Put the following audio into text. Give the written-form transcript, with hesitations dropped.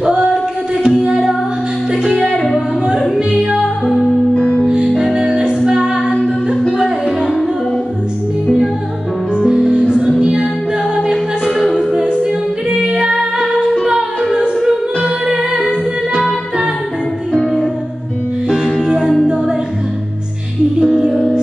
Porque te quiero, te quiero, amor mío, en el desván donde juegan los niños, soñando viejas luces de Hungría, por los rumores de la tarde tibia, viendo ovejas y lirios.